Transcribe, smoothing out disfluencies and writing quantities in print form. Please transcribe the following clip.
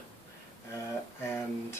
And